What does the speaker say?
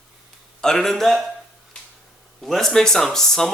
Other than that, let's make some summer.